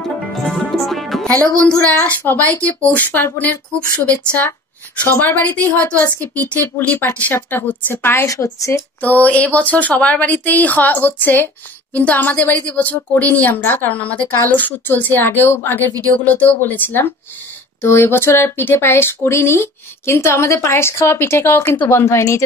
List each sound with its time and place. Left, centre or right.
0.0 s music: centre
1.9 s a woman's voice: centre
8.3 s speech: left
9.0 s a woman's voice: left